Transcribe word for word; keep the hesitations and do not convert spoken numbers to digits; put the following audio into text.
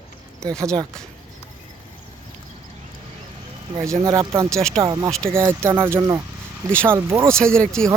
দেখা যাক, ভাইজানের আপ্রাণ চেষ্টা মাছটিকে আয়ত্তে আনার জন্য। বিশাল বড় সাইজের একটি।